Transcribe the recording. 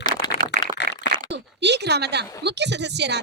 ಈ ಗ್ರಾಮದ ಮುಖ್ಯ ಸದಸ್ಯರಾದ.